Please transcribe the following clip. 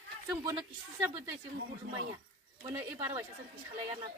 Chwng bono kisisa bwtwi chwng vote maya. Bono ebar waisa chwng tisalaiya na.